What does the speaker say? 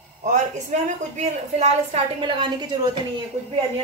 और इसमें हमें कुछ भी फिलहाल स्टार्टिंग में लगाने की ज़रूरत नहीं है, कुछ भी अनियन।